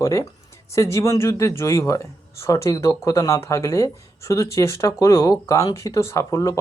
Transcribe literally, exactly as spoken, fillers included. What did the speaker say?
করে সে জীবনযুদ্ধে জয়ী হয়। সঠিক দক্ষতা না থাকলে শুধু চেষ্টা করেও কাঙ্ক্ষিত সাফল্য।